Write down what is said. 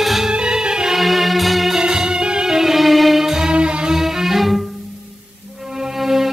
(no speech)